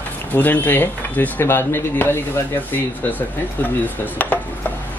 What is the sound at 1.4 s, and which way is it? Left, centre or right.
Speech, left.